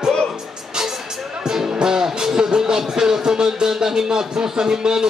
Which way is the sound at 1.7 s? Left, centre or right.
Right.